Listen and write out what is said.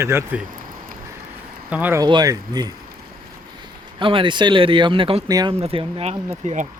જ હતી, તમારો હોય જ નહીં. અમારી સેલેરી, અમને કંપની આમ નથી, અમને આમ નથી, આ.